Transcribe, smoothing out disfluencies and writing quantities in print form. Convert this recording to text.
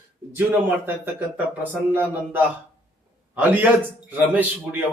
ಜೀವನ ಮಾಡ್ತಾ ಇರ್ತಕ್ಕಂಥ ಪ್ರಸನ್ನಾನಂದ ಅಲಿಯಾಸ್ ರಮೇಶ್ ಗುಡಿ.